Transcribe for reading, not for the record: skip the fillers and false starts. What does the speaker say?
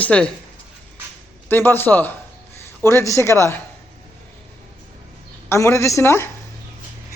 তুমি পারছ? উঠে দিছে কারা? আমি উঠে দিছি না?